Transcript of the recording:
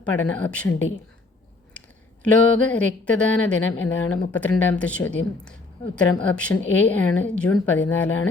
Patna, option D. ലോക രക്തദാന ദിനം എന്നാണ് 32-ാമത്തെ ചോദ്യം. ഉത്തരം ഓപ്ഷൻ എ ആണ്, ജൂൺ 14 ആണ്.